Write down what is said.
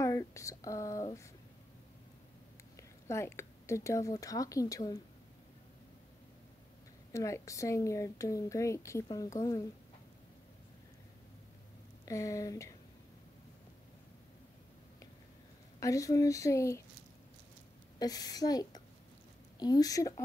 Parts of like the devil talking to him and like saying you're doing great, keep on going. And I just want to say, if like you should